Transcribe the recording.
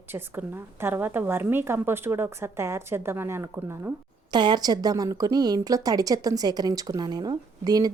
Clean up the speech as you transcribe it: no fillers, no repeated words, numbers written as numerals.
చేసుకున్నా. తర్వాత vermi compost కూడా ఒకసారి తయారు చేద్దామని అనుకున్నాను. తయారు చేద్దాం అనుకుని ఇంట్లో తడి చెత్తను సేకరించుకున్నాను నేను. దీని.